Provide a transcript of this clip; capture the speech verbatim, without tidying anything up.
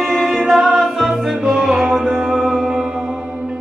La sauce bonne.